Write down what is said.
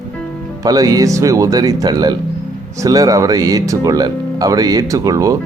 பலர் இயேசுவை உதறி தள்ளல், சிலர் அவரை ஏற்றுக்கொள்ளல். அவரை ஏற்றுக்கொள்வோர்.